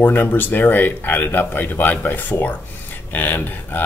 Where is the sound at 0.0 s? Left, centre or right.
Left.